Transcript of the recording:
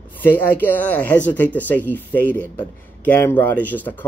I hesitate to say he faded, but Gamrot is just a